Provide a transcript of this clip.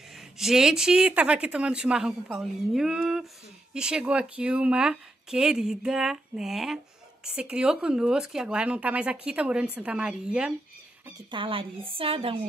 Gente, tava aqui tomando chimarrão com o Paulinho e chegou aqui uma querida, né, que se criou conosco e agora não tá mais aqui, tá morando em Santa Maria. Aqui tá a Larissa, dá um